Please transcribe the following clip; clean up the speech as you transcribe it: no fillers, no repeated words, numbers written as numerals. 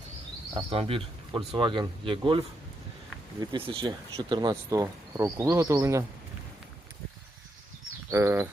Автомобіль Volkswagen E-Golf 2014 року виготовлення.